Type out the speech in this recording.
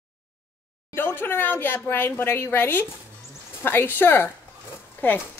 Don't turn around yet, Brian, but are you ready? Are you sure? Okay.